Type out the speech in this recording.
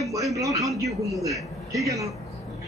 इमरान खान की हुकूमत है, ठीक है ना।